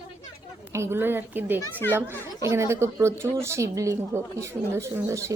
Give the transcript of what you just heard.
এগুলোই আর কি দেখছিলাম। এখানে দেখো প্রচুর শিবলিঙ্গ, কি সুন্দর সুন্দর।